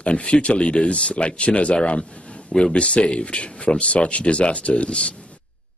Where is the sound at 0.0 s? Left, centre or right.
Left.